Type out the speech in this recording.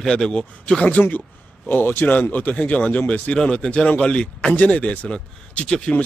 해야 되고, 저 강성규 지난 어떤 행정안전부에서 이런 어떤 재난관리 안전에 대해서는 직접 실무.